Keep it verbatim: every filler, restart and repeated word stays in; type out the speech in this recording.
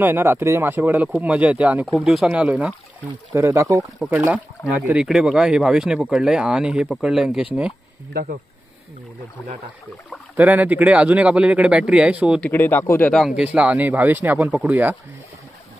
आहे ना, रात्रीचे मासे पकडायला खूप मजा येते आणि खूप दिवसांनी आलोय ना. तर दाखव पकडला. हा, तर इकडे बघा, हे भावेशने पकडलंय आणि हे पकडलंय अंकेशने. दाखव. झुला टाकतोय. तर आहे ना, तिकडे अजून एक आपल्या इकडे बॅटरी आहे, सो तिकडे दाखवतोय आता अंकेशला आणि भावेशने आपण पकडूया.